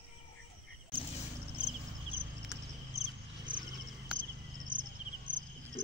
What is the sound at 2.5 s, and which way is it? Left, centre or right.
Cricket, centre.